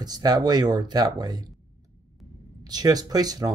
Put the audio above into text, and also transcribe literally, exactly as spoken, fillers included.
It's that way or that way. Just place it on.